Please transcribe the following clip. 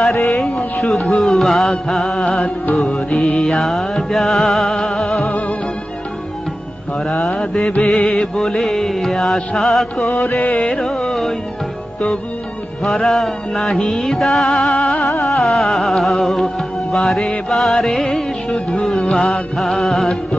বারে শুধু আঘাত করিয়া যাও। ধরা দেবে বলে আশা করে রই, তবু ধরা নাহি দাও। বারে বারে শুধু আঘাত।